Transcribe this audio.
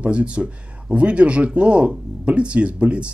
Позицию выдержать, но блиц есть блиц.